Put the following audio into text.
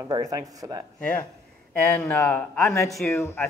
I'm very thankful for that. Yeah. And I met you, I